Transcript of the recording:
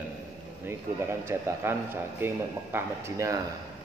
Niku kan cetakan saking Mekah Madinah.